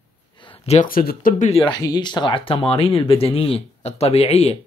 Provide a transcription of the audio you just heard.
جاي يقصد الطب اللي راح يشتغل على التمارين البدنية الطبيعية.